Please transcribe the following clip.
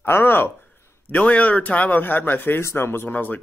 I don't know. The only other time I've had my face numb was when I was like